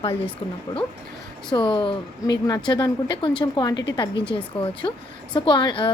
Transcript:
చేసుకున్నప్పుడు. సో మీకు నచ్చదు అనుకుంటే కొంచెం క్వాంటిటీ తగ్గించేసుకోవచ్చు. సో.